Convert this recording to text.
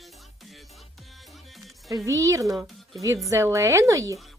Вірно, від зеленої.